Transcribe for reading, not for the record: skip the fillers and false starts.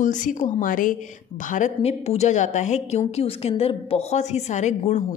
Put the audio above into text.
तुलसी को हमारे भारत में पूजा जाता है क्योंकि उसके अंदर बहुत ही सारे गुण होते।